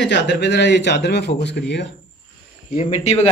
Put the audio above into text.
चादर पे ज़रा, ये चादर पे फोकस करिएगा, ये मिट्टी वगैरह।